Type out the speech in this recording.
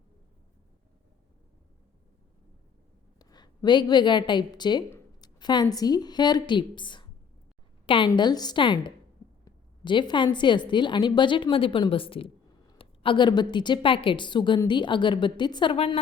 वेगवेगळ्या टाईपचे fancy hair clips, candle stand जे फॅन्सी असतील आणि बजेटमध्ये पण बसतील. अगरबत्तीचे पॅकेट, सुगंधी अगरबत्तीत सर्वांना.